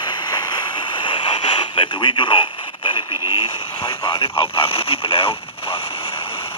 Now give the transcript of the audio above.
ที่สุดในทวีปยุโรปและในปีนี้ไฟป่าได้เผาผลาญพื้นที่ไปแล้วกว่า 400,000